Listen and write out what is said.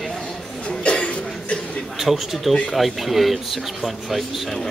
Toasted Oak IPA at 6.5%